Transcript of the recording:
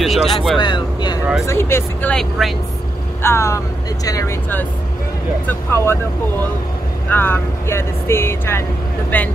As well. Yeah. Right. So he basically like rents the generators to power the whole, the stage and the vendors.